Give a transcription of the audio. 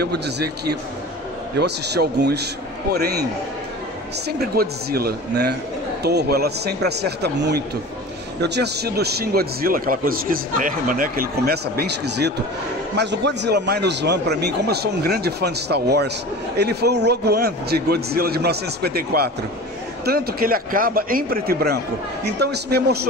Devo dizer que eu assisti alguns, porém, sempre Godzilla, né? Toho, ela sempre acerta muito. Eu tinha assistido o Shin Godzilla, aquela coisa esquisitérrima, né? Que ele começa bem esquisito. Mas o Godzilla Minus One, pra mim, como eu sou um grande fã de Star Wars, ele foi o Rogue One de Godzilla de 1954. Tanto que ele acaba em preto e branco. Então isso me emocionou.